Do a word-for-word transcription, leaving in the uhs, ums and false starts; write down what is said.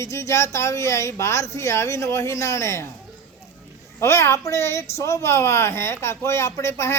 બીજી જાત આવી, અહીં બહારથી આવીને વહી નાણે. હવે આપણે એક સ્વભાવ આ હે કે કોઈ આપણે પાસે.